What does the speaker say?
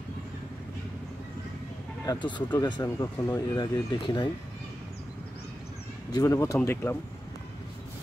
এত ছোট গাছ আমি কখনো এর আগে দেখি নাই, জীবনে প্রথম দেখলাম।